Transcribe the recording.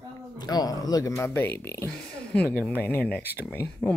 Oh, look at my baby. Look at him laying here next to me. Oh.